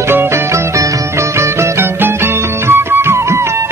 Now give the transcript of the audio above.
(no speech)